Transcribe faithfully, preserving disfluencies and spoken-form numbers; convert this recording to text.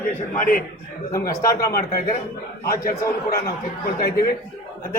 ಮಾಡಿ ನಮ್ಗೆ ಹಸ್ತಾಂತರ ಮಾಡ್ತಾ ಇದ್ದಾರೆ. ಆ ಕೆಲಸವನ್ನು ಕೂಡ ನಾವು ತೆಗೆದುಕೊಳ್ತಾ ಇದ್ದೀವಿ. ಅದೇ.